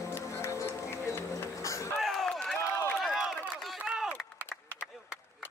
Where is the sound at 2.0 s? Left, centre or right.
Centre.